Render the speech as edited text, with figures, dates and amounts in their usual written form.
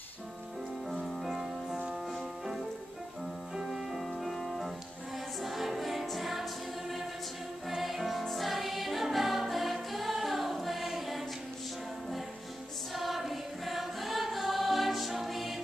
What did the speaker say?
As I went down to the river to pray, studying about that good old way, and who shall wear the starry crown? Good Lord, show me.